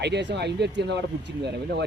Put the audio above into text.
അതിന് ശേഷം അതിന്റെ അടുത്ത് ചെന്ന് അവിടെ പിടിച്ചിരുന്നു. പിന്നെ.